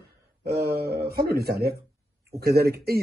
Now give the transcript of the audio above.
خلوا لي تعليق، وكذلك اي.